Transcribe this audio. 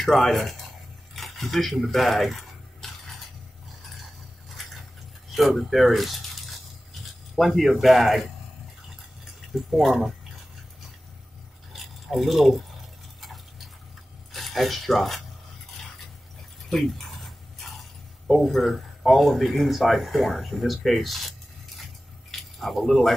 Try to position the bag so that there is plenty of bag to form a little extra pleat over all of the inside corners. In this case, I have a little